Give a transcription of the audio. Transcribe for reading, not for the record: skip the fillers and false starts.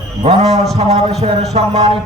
গণসমাবেশের সম্মানিত।